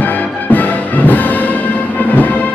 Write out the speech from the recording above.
(no speech)